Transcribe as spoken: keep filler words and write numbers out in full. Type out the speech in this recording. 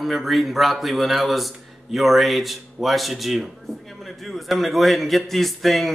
Remember eating broccoli when I was your age. Why should you? First thing I'm gonna do is I'm gonna go ahead and get these things.